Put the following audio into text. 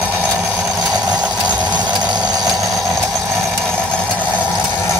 (no speech)